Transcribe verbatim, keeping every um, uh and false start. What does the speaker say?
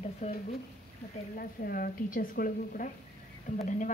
ಸರ್ಗೂ ಮತ್ತು ಎಲ್ಲ ಸ ಟೀಚರ್ಸ್ಗಳಿಗೂ ಕೂಡ ತುಂಬ ಧನ್ಯವಾದ.